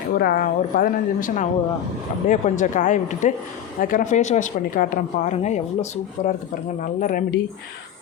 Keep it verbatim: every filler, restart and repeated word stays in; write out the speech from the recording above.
ஒரு ஒரு பதினஞ்சு நிமிஷம் நான் அப்படியே கொஞ்சம் காய விட்டுட்டு அதுக்கப்புறம் ஃபேஸ் வாஷ் பண்ணி காட்டுறேன் பாருங்கள். எவ்வளோ சூப்பராக இருக்குது பாருங்கள். நல்ல ரெமெடி.